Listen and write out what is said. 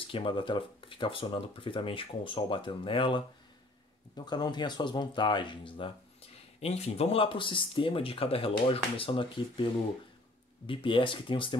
Esquema da tela ficar funcionando perfeitamente com o sol batendo nela. Então cada um tem as suas vantagens, né? Enfim, vamos lá para o sistema de cada relógio, começando aqui pelo BPS, que tem um sistema